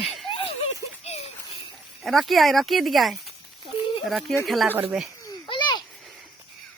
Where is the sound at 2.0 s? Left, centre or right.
Centre.